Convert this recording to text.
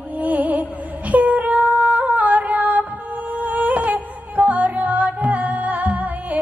ให้รอรอพี่ก็รอได้